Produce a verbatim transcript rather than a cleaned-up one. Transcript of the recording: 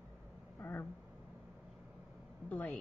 our blade.